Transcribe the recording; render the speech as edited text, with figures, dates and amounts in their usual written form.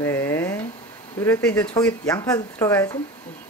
네. 이럴 때 이제 저기 양파도 들어가야지.